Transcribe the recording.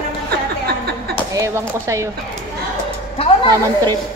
Ewan ko sa'yo. Common trip.